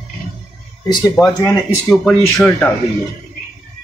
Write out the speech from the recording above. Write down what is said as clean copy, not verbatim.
इसके बाद जो है ना इसके ऊपर ये शर्ट आ गई है।